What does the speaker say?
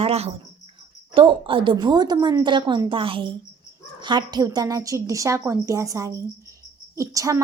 आहोत. तो अद्भुत मंत्र कोणता आहे? हात ठेवतानाची दिशा कोणती असावी? इच्छा.